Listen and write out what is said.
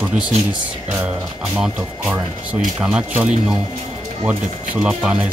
Producing this amount of current, so you can actually know what the solar panel.